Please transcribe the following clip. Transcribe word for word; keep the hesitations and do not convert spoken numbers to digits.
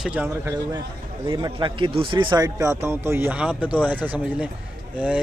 अच्छे जानवर खड़े हुए हैं। अगर ये मैं ट्रक की दूसरी साइड पे आता हूँ तो यहाँ पे तो ऐसा समझ लें।